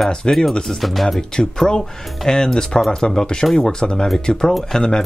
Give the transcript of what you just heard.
Fast video. This is the Mavic 2 Pro, and this product I'm about to show you works on the Mavic 2 Pro and the Mavic